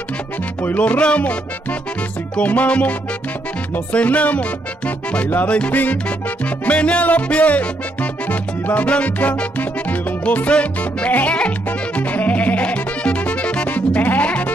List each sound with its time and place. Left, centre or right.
0.6 s music: left